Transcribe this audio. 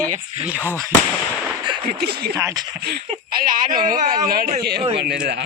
અલા, આનો મોબાઈલ નડે પણ એલા.